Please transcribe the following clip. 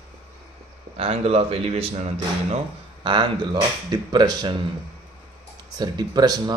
Angle of elevation என்னன்னு தெரியணும். Angle of depression. Sir, டிப்ரெஷன்னா?